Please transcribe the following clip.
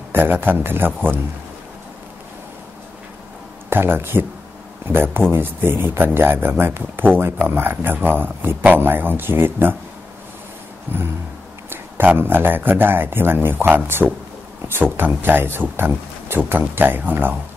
แต่ละท่านแต่ละคน ถ้าเราคิดแบบผู้มีสติมีปัญญาแบบไม่ผู้ไม่ประมาทแล้วก็มีเป้าหมายของชีวิตเนาะ ทำอะไรก็ได้ที่มันมีความสุขสุขทางใจสุขทางใจของเรา